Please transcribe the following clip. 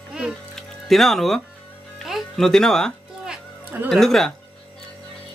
తినవా నువ్వు? నువ్వు తినవా? ఎందుకురా?